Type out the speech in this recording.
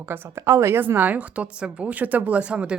Казати. Але я знаю, хто це був, що це була саме.